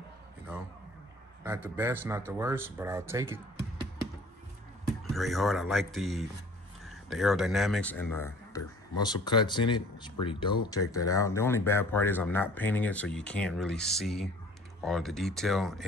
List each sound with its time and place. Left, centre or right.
1.4 s speech: centre
5.1 s speech: centre